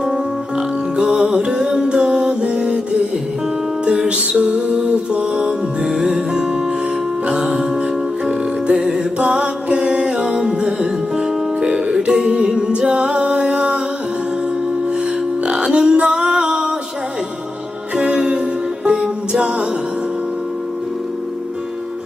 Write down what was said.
한 걸음도 내디딜 수 없는 난 그대밖에 없는 그림자야. 나는 너의 그림자.